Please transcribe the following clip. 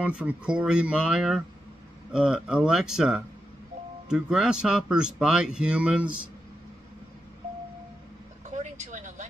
From Corey Meyer. Alexa, do grasshoppers bite humans? According to an